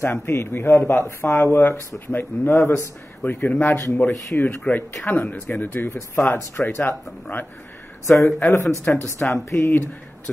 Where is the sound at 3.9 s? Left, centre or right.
Left.